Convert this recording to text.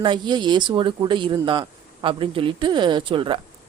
இயேசுவோடு கூட இருந்தான் அப்படின்னு சொல்லிட்டு சொல்கிறா.